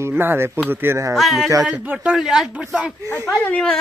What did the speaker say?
Nada de puso tiene esa muchacha. Al portón, al palo le iba a dar.